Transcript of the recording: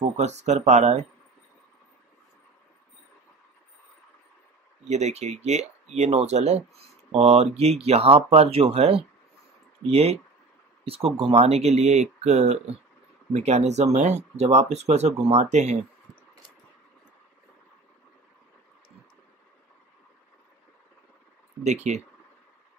Focus कर पा रहा है। ये देखिए, ये नोज़ल है और ये यहाँ पर जो है ये इसको घुमाने के लिए एक मैकेनिज़्म है। जब आप इसको ऐसे घुमाते हैं, देखिए।